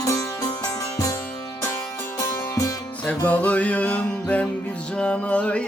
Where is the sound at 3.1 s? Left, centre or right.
Centre.